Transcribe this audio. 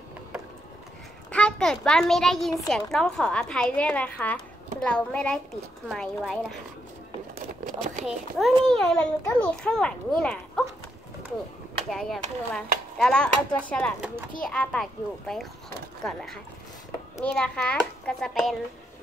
ถ้าเกิดว่าไม่ได้ยินเสียงต้องขออภัยด้วยนะคะ เราไม่ได้ติดไมค์ไว้นะคะ โอเคเออนี่ไงมันก็มีข้างหลังนี่นะโอ้ นี่อย่าเพิ่งมาเดี๋ยวเราเอาตัวฉลามที่อาปากอยู่ไปก่อนนะคะ นี่นะคะก็จะเป็น